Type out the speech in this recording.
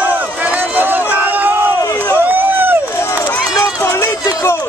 ¡No políticos!